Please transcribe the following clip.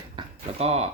แล้วก็